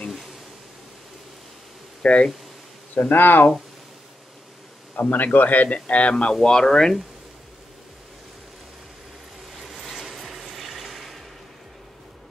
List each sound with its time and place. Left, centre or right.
2.0 s speech: centre
2.9 s a man's voice: left
4.9 s a man's voice: left
6.3 s speech: centre
9.7 s a sound: centre